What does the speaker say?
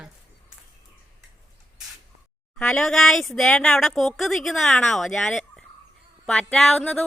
Hello guys, ദേണ്ട അവിടെ കൊക്ക് നിൽക്കുന്ന കാണാവോ? ഞാൻ പറ്റാവുന്നത്.